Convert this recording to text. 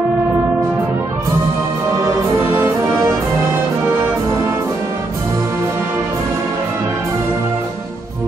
(no speech)